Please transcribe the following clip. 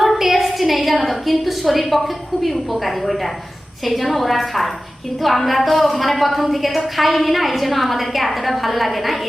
Test নেই জানো তো, কিন্তু শরীর পক্ষে খুবই উপকারী ওইটা, সেই জন্য ওরা খায়। কিন্তু আমরা তো মানে প্রথম থেকে তো খাইনি না, এই জন্য আমাদেরকে এতটা ভালো লাগে না।